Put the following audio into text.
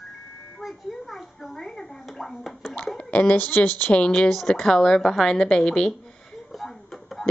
And this just changes the color behind the baby.